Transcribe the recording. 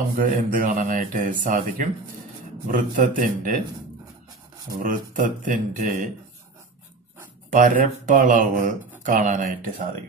നമുക്ക് എന്ത് കാണാനായിട്ട് സാധിക്കും? വൃത്തത്തിന്റെ പരപ്പളവ് കാണാനായിട്ട് സാധിക്കും.